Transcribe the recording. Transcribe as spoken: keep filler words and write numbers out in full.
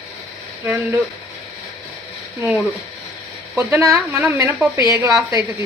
రెండు, మూడు. పొద్దున మనం మినపప్పు ఏ గ్లాస్ అయితే.